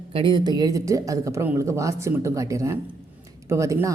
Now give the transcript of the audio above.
கடிதத்தை எழுதிட்டு அதுக்கப்புறம் உங்களுக்கு வாசித்து மட்டும் காட்டிடுறேன். இப்போ பார்த்திங்கன்னா